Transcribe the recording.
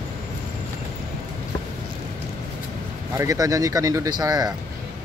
Mari kita nyanyikan Indonesia Raya.